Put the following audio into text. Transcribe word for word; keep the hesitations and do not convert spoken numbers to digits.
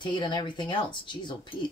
and everything else. Jeez, oh Pete.